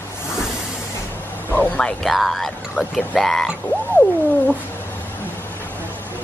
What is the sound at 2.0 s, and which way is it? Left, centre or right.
Speech, centre.